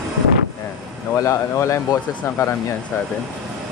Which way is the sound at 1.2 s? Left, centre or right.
Left.